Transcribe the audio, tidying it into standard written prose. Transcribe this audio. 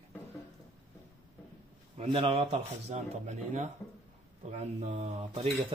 وعندنا غطاء الخزان طبعا هنا. طبعا طريقة.